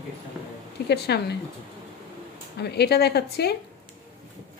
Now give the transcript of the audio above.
Ticket সামনে। আমি এটা দেখাচ্ছি।